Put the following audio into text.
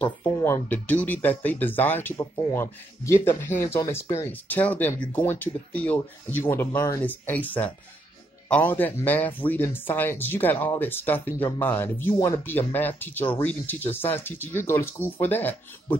perform the duty that they desire to perform. Give them hands-on experience. Tell them you're going to the field and you're going to learn this ASAP. All that math, reading, science, you got all that stuff in your mind. If you want to be a math teacher, a reading teacher, a science teacher, you go to school for that. But